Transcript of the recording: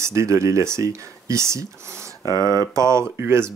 De les laisser ici. Port USB.